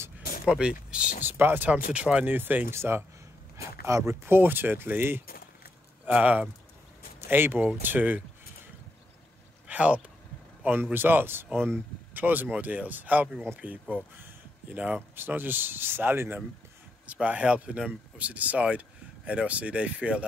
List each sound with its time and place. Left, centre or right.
0.5 s speech: centre
1.2 s speech: right
2.7 s speech: right
3.5 s speech: right
6.1 s speech: right
7.2 s speech: right
7.8 s speech: right
9.7 s speech: right
10.8 s speech: right
15.1 s speech: right
17.0 s speech: right